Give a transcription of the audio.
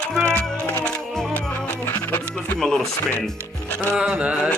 Let's give him a little spin.